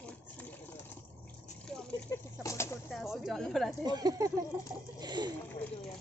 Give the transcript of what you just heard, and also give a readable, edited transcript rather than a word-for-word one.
করছি। কেউ আমাদেরকে একটু সাপোর্ট করতে আসো জল ভরাতে।